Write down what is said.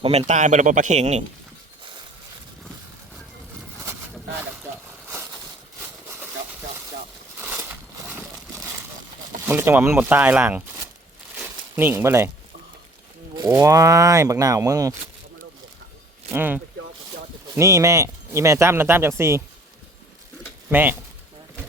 บ่แม่นตายเบิดแล้วบ่ปลาเข็งนี่ บ่ตายดอก เจาะ เจาะ เจาะ เจาะ มันจังหวะมันบ่ตายหลัง นิ่งเบิดเลย โอ้ย บักนาวมึง นี่แม่ อีแม่จับนะ จับจังซี่ แม่